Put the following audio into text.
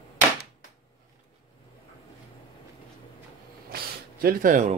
젤리타이라 그런.